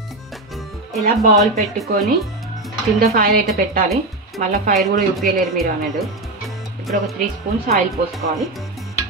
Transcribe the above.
ఇలా బౌల్ పెట్టుకొని కింద ఫైర్ అయితే పెట్టాలి, మళ్ళీ ఫైర్ కూడా ఉపయోగలేరు మీరు అనేది. ఇప్పుడు ఒక 3 స్పూన్స్ ఆయిల్ పోసుకోవాలి.